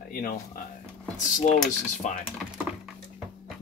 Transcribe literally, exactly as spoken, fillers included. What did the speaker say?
You know, uh, slow is, is fine.